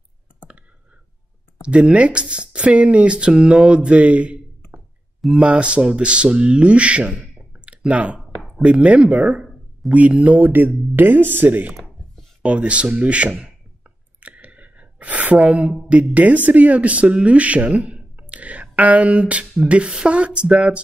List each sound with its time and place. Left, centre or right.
1.6 s speech: right
7.3 s clicking: right
8.6 s speech: right
12.4 s speech: right
14.2 s a sound: right
15.9 s speech: right